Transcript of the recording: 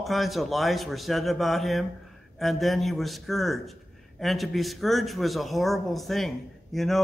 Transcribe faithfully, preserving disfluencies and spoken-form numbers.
Kinds of lies were said about him, and then he was scourged. And to be scourged was a horrible thing. You know,